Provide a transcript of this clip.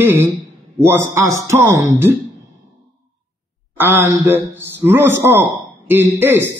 King was astounded and rose up in haste.